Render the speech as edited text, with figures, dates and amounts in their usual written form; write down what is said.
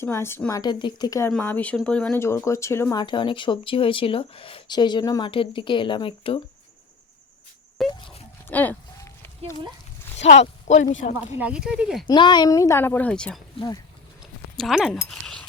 মাঠের দিক থেকে আর মা ভীষণ পরিমাণে জোর করছিল, মাঠে অনেক সবজি হয়েছিল, সেই জন্য মাঠের দিকে এলাম একটু। হ্যাঁ। শাক, কলমি শাক। মাটি লাগিয়েছো ওইদিকে? না, এমনি দানা পড়া হয়েছে। ধান না।